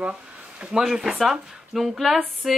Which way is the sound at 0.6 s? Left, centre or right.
Right.